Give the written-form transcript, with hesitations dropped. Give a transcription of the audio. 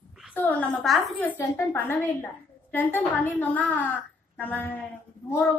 So நம்ம பாசிட்டிவை strengthen பண்ணவே இல்லை. ஸ்ட்ரென்தன் பண்ணியிருந்தோம்னா நம்ம மோர்.